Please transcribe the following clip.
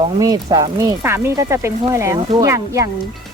2 มีด3 มีด 3 มีดก็จะเต็มถ้วยแล้ว เต็มถ้วย อย่าง